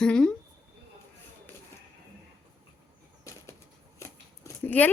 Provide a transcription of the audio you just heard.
ಎಲ್ಲ.